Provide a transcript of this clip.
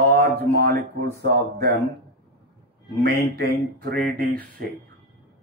Large molecules of them maintain 3D shape.